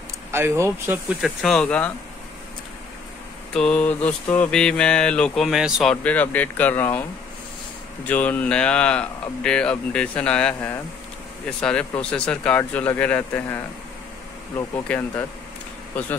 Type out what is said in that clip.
I hope सब कुछ अच्छा होगा। तो दोस्तों अभी मैं लोको में सॉफ्टवेयर अपडेट कर रहा हूँ। जो नया अपडेशन आया है, ये सारे प्रोसेसर कार्ड जो लगे रहते हैं लोको के अंदर, उसमें।